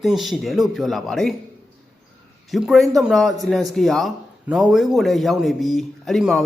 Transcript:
သင့်ရှိတယ်လို့ပြောလာပါတယ်။ယူကရိန်းသမ္မတဇီလန်စကီဟာနော်ဝေးကိုလည်းရောက်နေပြီးအဲ့ဒီမှာ